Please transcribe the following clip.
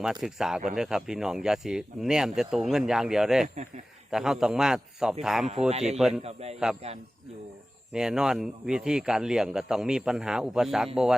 มาศึกษาก่อนเด้อครับ พี่น้องอย่าสิแนมแต่ตัวเงินอย่างเดียวเด้ แต่เราต้องมาสอบถามผู้ที่เพิ่น ครับ รายละเอียดการอยู่ แน่นอนวิธีการเลี้ยงก็ต้องมีปัญหาอุปสรรคบ่ว่า